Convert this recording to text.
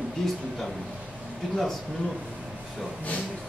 Действует там 15 минут, все.